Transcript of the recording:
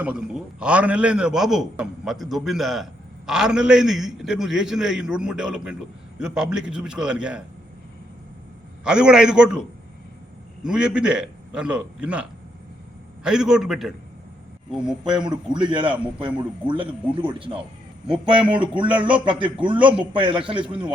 నువ్వు 6 నెలలు అయింది బాబు, మత్తి దొబ్బిందా? 6 నెలలు అయింది. అంటే నువ్వు చేసిన ఈ 2-3 డెవలప్మెంట్లు ఇది పబ్లిక్ చూపించుకోదానికే. అది కూడా 5 కోట్లు నువ్వు చెప్పిందే దాంట్లో గిన్న 5 కోట్లు పెట్టాడు. నువ్వు 33 గుళ్ళు చేయాలా, 33 గుళ్ళకి గుండు కొట్టించినావు. 33 గుళ్ళల్లో ప్రతి గుళ్ళో 35 లక్షలు వేసుకుని.